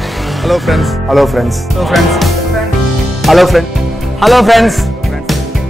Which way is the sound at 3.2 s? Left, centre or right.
Centre.